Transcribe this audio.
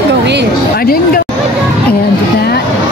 Go in. I didn't go. And that.